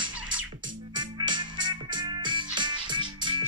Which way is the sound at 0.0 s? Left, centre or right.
Centre.